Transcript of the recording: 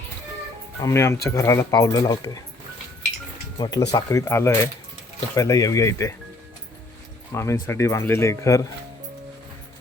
आम्ही आमच्या घराला पावलं लावतोय. म्हटलं साक्रीत आलं आहे तर पहिला येऊया इथे. मामींसाठी बांधलेले घर.